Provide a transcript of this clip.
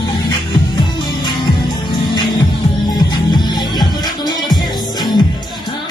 (no speech)